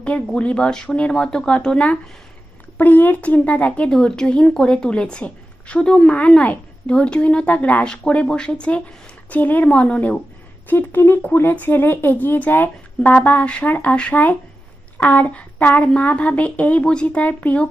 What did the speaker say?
গুলিবর্ষণের মতো ঘটনা। প্রিয়ের চিন্তা তাকে ধৈর্যহীন করে তুলেছে। শুধু মা নয়, ধৈর্যহীনতা গ্রাস করে বসেছে ছেলের মননেও। ছিটকিনি খুলে ছেলে এগিয়ে যায় বাবা আসার আশায়, আর তার মা ভাবে এই বুঝি তার প্রিয়।